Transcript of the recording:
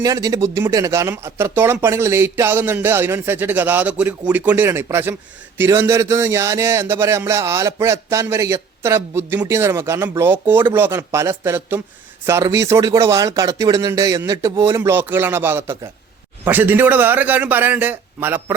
തന്നെയാണ് ഇതിന്റെ ബുദ്ധിമുട്ട് തന്നെ. കാരണം അത്രത്തോളം പണികൾ ലേറ്റ് ആകുന്നുണ്ട്. അതിനനുസരിച്ചിട്ട് ഗതാഗതക്കുരുക്ക് കൂടിക്കൊണ്ടിരിക്കുകയാണ്. ഇപ്രാവശ്യം തിരുവനന്തപുരത്ത് നിന്ന് ഞാൻ എന്താ പറയുക, നമ്മളെ ആലപ്പുഴ എത്താൻ വരെ എത്ര ബുദ്ധിമുട്ടിയെന്ന് പറയുമ്പോൾ, കാരണം ബ്ലോക്കോട് ബ്ലോക്കാണ്. പല സ്ഥലത്തും സർവീസ് റോഡിൽ കൂടെ വാഹനം കടത്തി വിടുന്നുണ്ട്, എന്നിട്ട് പോലും ബ്ലോക്കുകളാണ് ആ ഭാഗത്തൊക്കെ. പക്ഷേ ഇതിന്റെ കൂടെ വേറൊരു കാര്യം പറയാനുണ്ട്. മലപ്പുറം.